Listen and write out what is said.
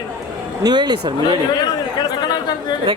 ನೀವು ಹೇಳಿ ಸರ್, ನೀವು ಹೇಳಿ.